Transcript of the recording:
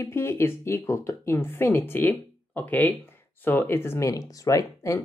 is equal to infinity, okay, so it is meaningless, right? And